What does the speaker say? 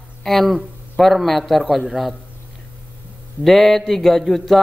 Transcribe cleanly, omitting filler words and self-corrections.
N per meter kuadrat. D 3 juta.